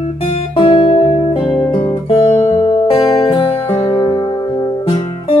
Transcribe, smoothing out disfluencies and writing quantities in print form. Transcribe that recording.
(no speech)